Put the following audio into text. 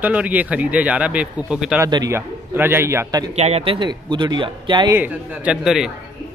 और ये खरीदे जा रहा बेवकूफ़ों की तरह दरिया रजाइया क्या कहते हैं इसे, गुदड़िया, क्या है ये, चद्दरे।